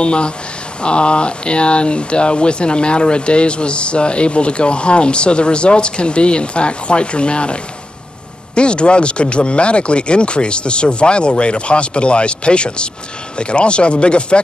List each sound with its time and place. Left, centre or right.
0.0 s speech: left